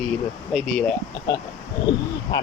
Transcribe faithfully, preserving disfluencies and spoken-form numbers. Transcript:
ดีเลยได้ดีเลยอะ